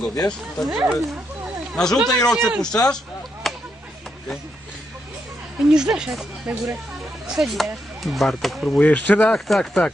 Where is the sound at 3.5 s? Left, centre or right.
Centre.